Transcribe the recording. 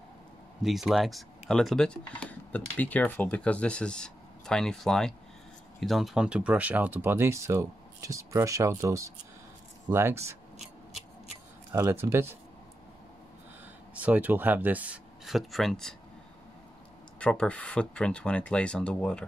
these legs a little bit, but be careful because this is tiny fly. You don't want to brush out the body, so just brush out those legs a little bit so it will have this footprint, proper footprint when it lays on the water.